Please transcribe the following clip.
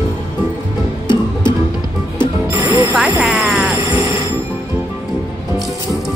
Ooh, 5 hats.